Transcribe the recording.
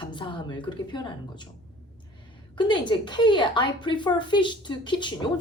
감사함을 그렇게 표현하는 거죠. 근데 이제 K의 I prefer fish to kitchen 이건.